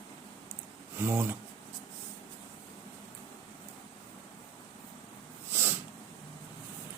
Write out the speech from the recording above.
Moon.